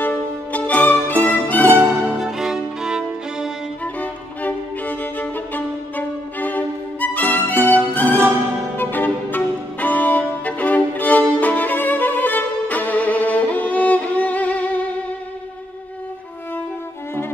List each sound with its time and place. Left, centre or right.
0.0 s music: left
1.6 s music: right
2.1 s music: centre
3.8 s music: left
7.5 s music: right
8.7 s violin: left